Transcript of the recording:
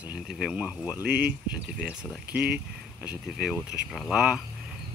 A gente vê uma rua ali, a gente vê essa daqui, a gente vê outras para lá.